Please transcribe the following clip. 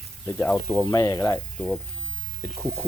หรือจะเอาตัวแม่ก็ได้ตัว เป็นคู่